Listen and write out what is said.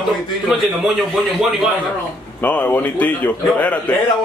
Tú me entiendes, moño, moño, bueno y vaina. No, es bonitillo. Espérate. Era.